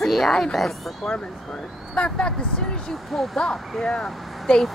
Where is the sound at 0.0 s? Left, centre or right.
Centre.